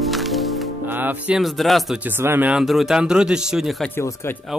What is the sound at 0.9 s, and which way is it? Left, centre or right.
Music, right.